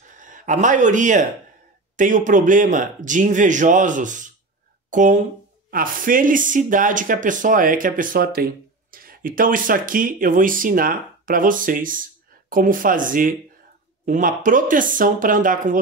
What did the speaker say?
A maioria tem o problema de invejosos com a felicidade que a pessoa tem. Então isso aqui eu vou ensinar para vocês como fazer uma proteção para andar com